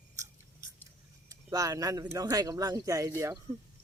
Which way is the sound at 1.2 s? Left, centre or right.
Centre.